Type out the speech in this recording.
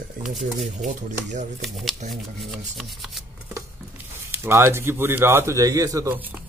ये तो अभी हो थोड़ी गया, अभी तो बहुत टाइम लगेगा इसमें। आज की पूरी रात हो जाएगी ऐसे तो।